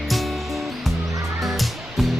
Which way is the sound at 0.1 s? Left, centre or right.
Centre.